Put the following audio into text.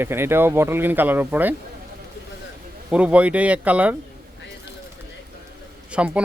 দেখেন এটাও bottle green কালারের উপরে, পুরো বডিটাই এক কালার, সম্পূর্ণ।